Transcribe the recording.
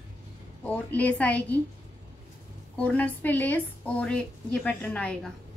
और लेस आएगी कॉर्नर्स पे लेस, और ये पैटर्न आएगा।